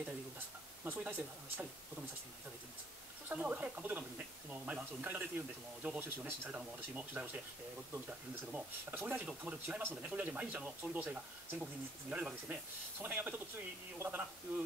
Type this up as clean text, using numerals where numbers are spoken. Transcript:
帯を動かすとか、そういう体制はしっかり整えさせて今いただいているんです。官房長官の時にね、その毎晩その2階建てっていうんで、その情報収集を熱心にされたのも私も取材をして、ご存知がいるんですけども、やっぱり総理大臣と官房長官違いますのでね、総理大臣は毎日総理動静が全国的に見られるわけですよね。その辺やっぱりちょっと注意を怠ったなという。